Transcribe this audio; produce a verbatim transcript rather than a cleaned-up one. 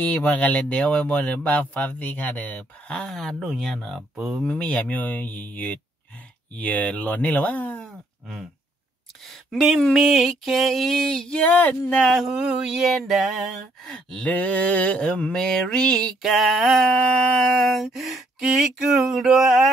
บากเลเดียวไว้บ่บาฟาซิคาเดพาดูญานะปูมิมิยามิย ยลอนี่ละวะอืม มิมิเค ยนาหูเยดา เลอเมริกา กิกุโด